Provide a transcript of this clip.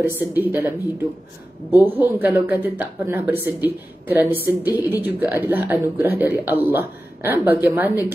Bersedih dalam hidup. Bohong kalau kata tak pernah bersedih, kerana sedih ini juga adalah anugerah dari Allah. Bagaimana